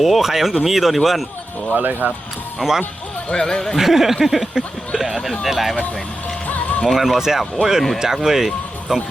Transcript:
อ้ไข่มันก็มีตัวนี้เพื่อน โอ้อะไรครับ เอาวาง เฮ้ยเอาเลยเอาเลย เป็นได้หลายมาถวย มองนั้นบ่แซ่บโอ้ยเอิ้นหูจักเว้ยต้อง